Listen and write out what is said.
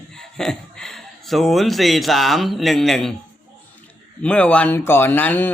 04311 เมื่อวันก่อนนั้น